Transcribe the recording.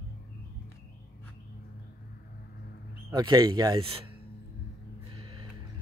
Okay, you guys.